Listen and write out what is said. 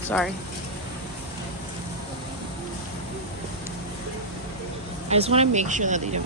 Sorry. I just want to make sure that they don't.